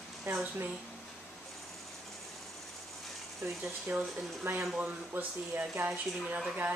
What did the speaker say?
That was me, who he just killed, and my emblem was the guy shooting another guy.